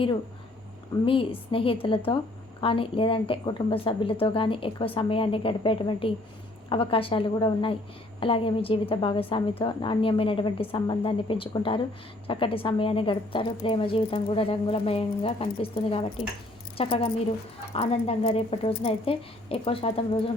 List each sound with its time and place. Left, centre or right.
1.0 s a woman's voice: left